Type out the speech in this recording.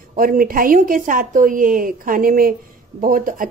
और मिठाइयों के साथ तो ये खाने में बहुत।